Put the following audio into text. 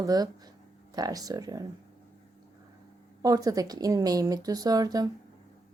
Alıp ters örüyorum. Ortadaki ilmeğimi düz ördüm.